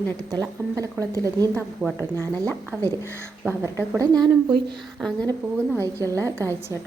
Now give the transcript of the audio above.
അടുത്തുള്ള അമ്പലക്കുളത്തിൽ നീന്താൻ പോവാട്ടോ. ഞാനല്ല, അവർ. അപ്പോൾ അവരുടെ കൂടെ ഞാനും പോയി. അങ്ങനെ പോകുന്ന വഴിക്കുള്ള കാഴ്ച.